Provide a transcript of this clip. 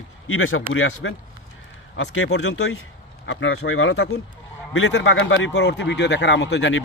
ইবে সব ঘুরে আসবেন। আজকে এ পর্যন্তই, আপনারা সবাই ভালো থাকুন। বিলেতের বাগান বাড়ির পরবর্তী ভিডিও দেখার আমন্ত্রণ জানিয়ে।